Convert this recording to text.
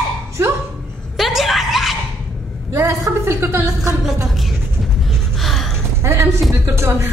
شو؟ لا لا تخبي في الكرتون، لا تخبي في الكرتون. أنا امشي بالكرتون.